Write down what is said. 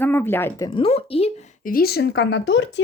Замовляйте. Ну і вішенка на торті.